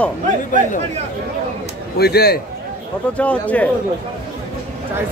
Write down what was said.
ওইটাই কত চাওয়া হচ্ছে?